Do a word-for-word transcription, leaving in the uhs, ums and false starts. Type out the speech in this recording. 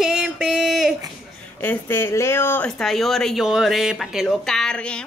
Gente. Este, Leo está llore y llore para que lo carguen.